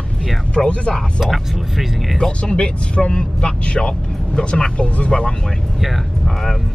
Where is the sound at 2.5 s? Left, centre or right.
Left.